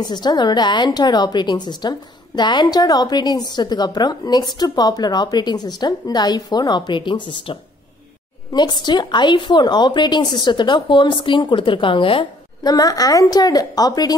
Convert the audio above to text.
System நம்மளோட Android operating system. இந்த Android operating சிஸ்டத்துக்கு அப்புறம் next popular operating system இந்த iPhone operating system. Next iPhone operating சிஸ்டத்தோட home screen கொடுத்துருக்காங்க. நம்ம ஆண்ட்ராய்டு ஆப்ரேட்டிங்